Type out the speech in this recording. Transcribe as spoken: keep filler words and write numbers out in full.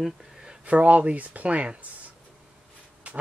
For all these plants.